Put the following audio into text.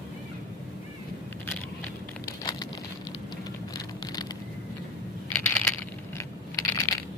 (no speech)